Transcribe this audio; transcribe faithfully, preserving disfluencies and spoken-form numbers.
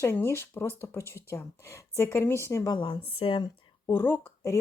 Ніж просто почуття. Це кармічний баланс, це урок.